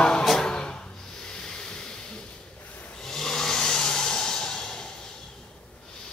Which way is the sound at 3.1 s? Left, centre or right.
Centre.